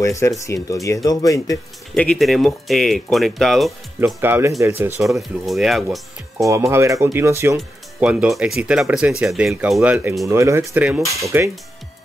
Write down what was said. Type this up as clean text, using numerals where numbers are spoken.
Puede ser 110 220, y aquí tenemos conectado los cables del sensor de flujo de agua. Como vamos a ver a continuación, cuando existe la presencia del caudal en uno de los extremos, ¿ok?